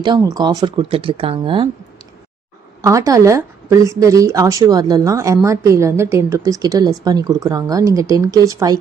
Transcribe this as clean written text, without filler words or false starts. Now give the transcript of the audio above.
உங்களுக்கு ஆஃபர் கொடுத்துட்ருக்காங்க. ஆட்டாவில் Pillsbury, ஆஷிர்வாத்லலாம் எம்ஆர்பியிலேருந்து 10 rupees கிட்ட லெஸ் பண்ணி கொடுக்குறாங்க. நீங்கள் 10 kg 5.